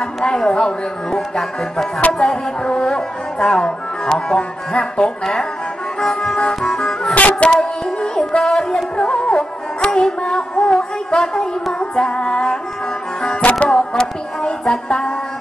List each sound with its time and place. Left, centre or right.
0.2 s music: centre
5.9 s music: centre
7.2 s music: left
7.5 s music: left
13.7 s music: centre